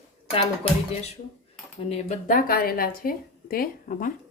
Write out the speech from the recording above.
ચાલુ કરી દેશું અને બધા કારેલા છે તે આમાં.